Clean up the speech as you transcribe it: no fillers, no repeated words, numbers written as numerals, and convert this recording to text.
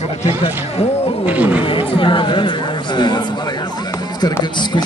Gonna take that. Whoa! That's a lot of air for that. It's got a good squish.